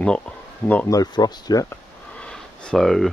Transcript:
No frost yet. So